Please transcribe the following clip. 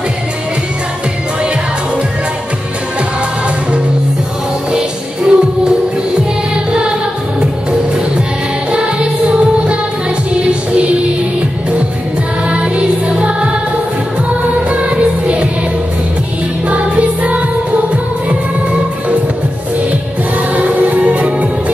Ти не рідна, ти моя Україна. Солнечный круг, небо вокруг, это рисунок мальчишки. Нарисовал он на листке и подписал в уголке. Всегда.